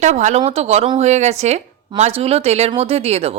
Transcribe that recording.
এটা ভালো মতো গরম হয়ে গেছে, মাছগুলো তেলের মধ্যে দিয়ে দেবো।